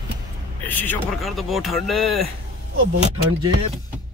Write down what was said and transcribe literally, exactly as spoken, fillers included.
शीशा ऊपर कर दो, बहुत ठंड है। ओ बहुत ठंड जे।